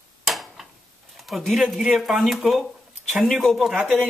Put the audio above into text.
और धीरे धीरे पानी को छन्नी को ऊपर उठाते रहेंगे।